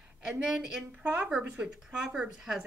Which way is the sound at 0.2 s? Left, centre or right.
Centre.